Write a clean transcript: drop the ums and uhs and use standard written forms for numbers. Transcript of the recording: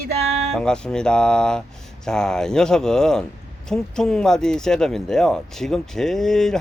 반갑습니다. 자, 이 녀석은 퉁퉁마디 세덤인데요. 지금 제일